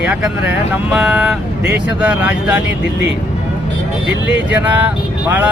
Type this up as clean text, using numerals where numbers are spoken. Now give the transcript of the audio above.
ಯಾಕಂದರೆ ನಮ್ಮ ದೇಶದ ರಾಜಧಾನಿ ದಿಲ್ಲಿ. ದಿಲ್ಲಿ ಜನ ಭಾಳ.